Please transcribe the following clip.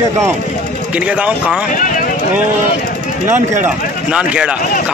गाँव। किनके गांव? कहाँ? वो नानखेड़ा। नानखेड़ा।